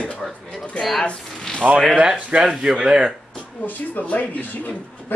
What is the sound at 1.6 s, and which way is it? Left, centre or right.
Speech, right.